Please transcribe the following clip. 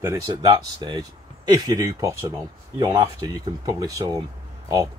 Then it's at that stage, if you do pot them on, you don't have to, you can probably sow them or